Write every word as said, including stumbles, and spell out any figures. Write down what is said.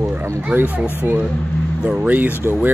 I'm grateful for the raised awareness.